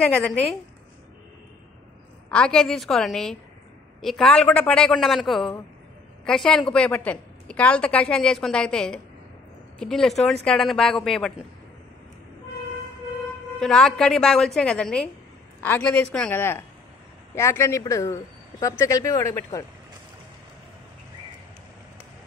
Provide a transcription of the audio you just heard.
కదండి, ఆకే తీసుకోవాలండి. ఈ కాళ్ళు కూడా పడేయకుండా మనకు కషాయానికి ఉపయోగపడుతుంది. ఈ కాళ్ళతో కషాయం చేసుకుని తాగితే కిడ్నీలో స్టోన్స్ కరగడానికి బాగా ఉపయోగపడుతుంది. చూడండి, ఆకు కడిగి బాగా వచ్చాం కదండి, ఆకులో తీసుకున్నాం కదా. ఈ ఆకులన్నీ ఇప్పుడు పప్పుతో కలిపి ఉడకబెట్టుకోవాలి.